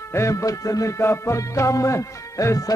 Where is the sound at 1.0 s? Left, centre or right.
Left.